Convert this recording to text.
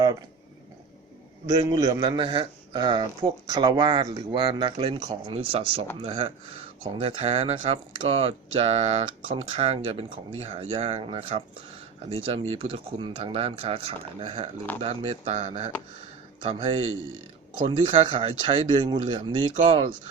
เดือยงูเหลือมนั้นนะฮะ พวกฆราวาสหรือว่านักเล่นของหรือสะสมนะฮะของแท้ๆนะครับ ก็จะค่อนข้างจะเป็นของที่หายากนะครับ อันนี้จะมีพุทธคุณทางด้านค้าขายนะฮะหรือด้านเมตตานะฮะ ทำให้ คนที่ค้าขายใช้เดือยงูเหลือมนี้ก็